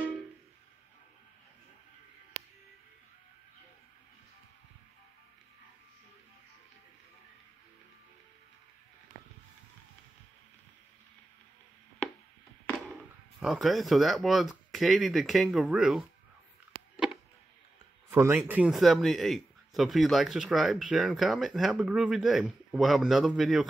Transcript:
Okay, so that was Katie the Kangaroo from 1978. So please like, subscribe, share, and comment, and have a groovy day. We'll have another video.